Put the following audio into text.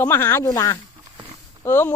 ก็มาหาอยู่นะ เออ